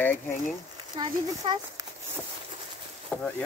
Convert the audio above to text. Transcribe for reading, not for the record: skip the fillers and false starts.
Bag hanging. Can I do the test? Yeah.